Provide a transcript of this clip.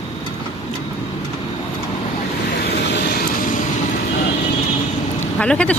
ভালো খেতে।